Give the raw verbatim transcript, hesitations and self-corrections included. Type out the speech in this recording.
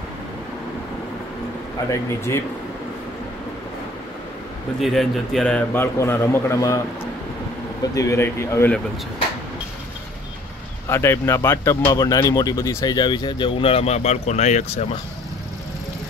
આ ટાઈપની જીપ, બધી રેન્જ અત્યારે બાળકોના રમકડામાં બધી વેરાયટી અવેલેબલ છે. આ ટાઈપના બાથટબમાં પણ નાની મોટી બધી સાઈઝ આવી છે, જે ઉનાળામાં બાળકો નાહી શકશે એમાં.